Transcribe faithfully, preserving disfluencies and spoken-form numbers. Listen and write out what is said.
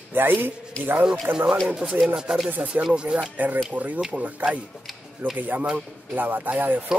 De ahí llegaban los carnavales, entonces ya en la tarde se hacía lo que era el recorrido por las calles, lo que llaman la batalla de flores.